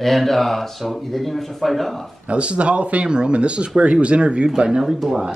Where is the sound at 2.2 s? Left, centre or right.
Right.